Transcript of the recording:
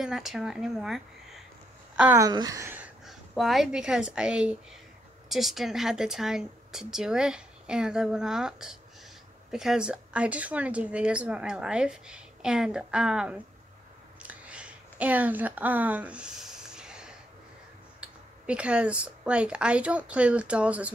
Doing that channel anymore. Why? Because I just didn't have the time to do it, and I will not, because I just want to do videos about my life, and because, like, I don't play with dolls as